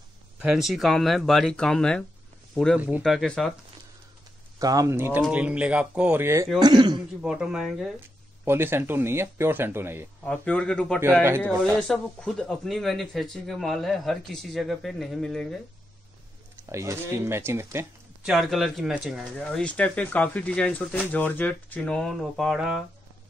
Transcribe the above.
Fancy काम है, बारीक काम है, पूरे बूटा के साथ। काम neat and clean मिलेगा आपको। और ये प्योर सेंटून की बॉटम आएंगे, पॉली सेंटून नहीं है, प्योर सेंटून है ये। और प्योर के दुपट्टा आएंगे। और ये सब खुद अपनी मैन्युफैक्चरिंग के माल है, हर किसी जगह पे नहीं मिलेंगे। आइए इसकी मैचिंग देखते हैं। 4 कलर की मैचिंग आएगी। और इस टाइप के काफी डिजाइन होते हैं, जॉर्जेट, चिनोन, ओपाड़ा।